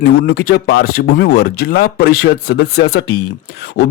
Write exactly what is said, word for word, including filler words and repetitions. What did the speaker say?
निवडणुकीच्या पार्श्वभूमीवर जिल्हा परिषद सदस्यासाठी.